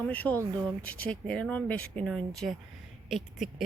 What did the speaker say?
Olduğum çiçeklerin 15 gün önce ektik.